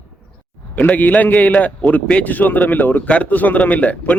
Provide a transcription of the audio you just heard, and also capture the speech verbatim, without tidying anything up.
இன்றைக்கு இலங்கையில ஒரு பேச்சு சுதந்திரம் இல்லை, ஒரு கருத்து சுதந்திரம் இல்லை. பெண்.